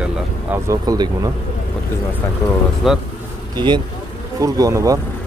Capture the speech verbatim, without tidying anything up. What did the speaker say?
Obzor qildik buni. O'tkazmasdan ko'raverasizlar. Keyin furgoni bor.